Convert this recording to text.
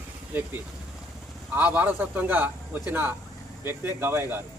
వ్యక్తి. ఆ వారసత్వంగా వచ్చిన వ్యక్తే గవాయ్ గారు.